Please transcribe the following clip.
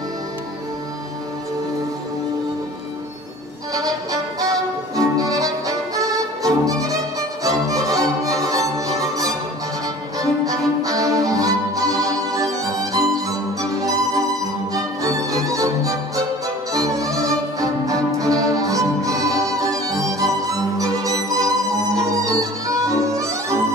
(no speech)